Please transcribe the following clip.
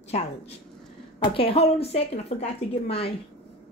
Challenge. Okay, hold on a second. I forgot to get my